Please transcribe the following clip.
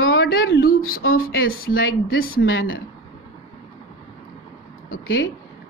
Broader loops of S like this manner. Okay.